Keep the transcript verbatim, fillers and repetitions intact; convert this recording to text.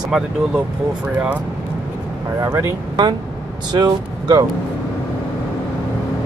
I'm about to do a little pull for y'all. All right, y'all ready? One, two, go.